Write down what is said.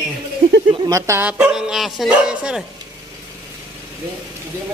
Matapang ang asa ni sir.